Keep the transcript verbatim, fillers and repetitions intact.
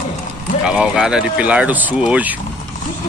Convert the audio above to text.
Cavalgada de Pilar do Sul hoje.